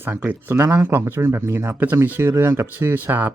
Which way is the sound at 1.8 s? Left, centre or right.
Right.